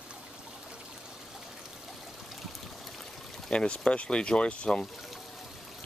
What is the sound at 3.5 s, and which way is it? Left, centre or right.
Speech, centre.